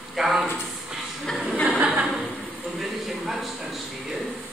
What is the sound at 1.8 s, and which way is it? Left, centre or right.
Chuckle, centre.